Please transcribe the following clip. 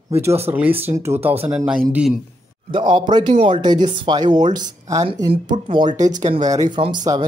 which was released in 2019. The operating voltage is 5 volts and input voltage can vary from 7